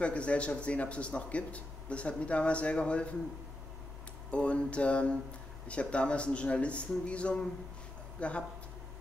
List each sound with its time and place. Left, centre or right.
0.0 s a man's voice: left
4.3 s a man's voice: centre